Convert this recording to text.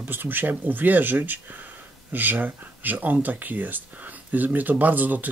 Po prostu musiałem uwierzyć, że on taki jest. Mnie to bardzo dotyka.